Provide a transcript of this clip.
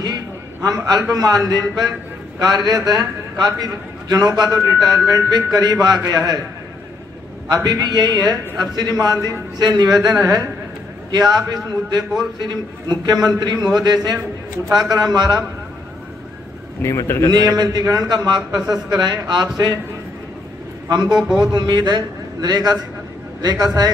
ही हम अल्प मानदेय पर कार्यरत हैं। काफी जनों का तो रिटायरमेंट भी करीब आ गया है, अभी भी यही है। अब श्री मान जी से निवेदन है कि आप इस मुद्दे को श्री मुख्यमंत्री महोदय से उठाकर हमारा नियमितीकरण का मार्ग प्रशस्त कराएं। आपसे हमको बहुत उम्मीद है। लेखा सहायक।